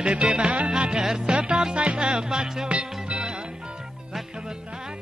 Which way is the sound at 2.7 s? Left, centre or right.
Right.